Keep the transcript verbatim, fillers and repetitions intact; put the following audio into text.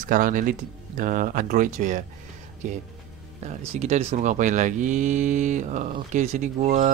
Sekarang ini uh, Android cuy ya. Oke. Nah, di sini kita disuruh ngapain lagi? Uh, oke, di sini gua.